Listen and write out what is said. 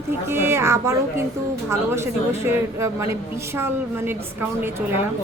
থেকে আবারও কিন্তু ভালোবাসা দিবসের মানে বিশাল মানে ডিসকাউন্ট নিয়ে চলে এলাম।